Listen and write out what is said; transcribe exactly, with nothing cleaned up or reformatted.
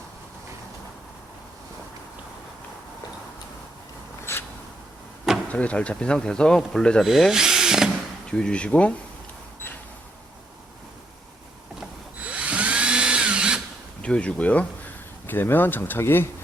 자리가 잘 잡힌 상태에서 본래 자리에 조여주시고 조여주고요. 이렇게 되면 장착이.